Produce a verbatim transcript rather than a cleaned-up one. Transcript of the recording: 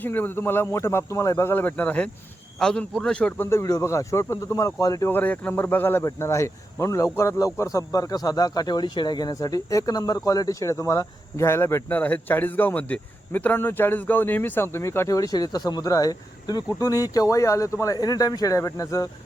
शिंगडीमध्ये तुम्हाला मोठं माप तुम्हाला बघायला भेटणार आहे. अजून पूर्ण शेवटपर्यंत व्हिडिओ बघा, शेवटपर्यंत तुम्हाला क्वालिटी वगैरे एक नंबर बघायला भेटणार आहे. म्हणून लवकरात लवकर संपर्क साधा. काठेवाडी शेळ्या घेण्यासाठी एक नंबर क्वालिटी शेळ्या तुम्हाला घ्यायला भेटणार आहेत चाळीसगावमध्ये. मित्रांनो, चाळीसगाव नेहमीच सांगतो मी, काठेवाडी शेळीचा समुद्र आहे. तुम्ही कुठूनही केव्हाही आले, तुम्हाला एनी टाईम शेळ्या भेटण्याचं.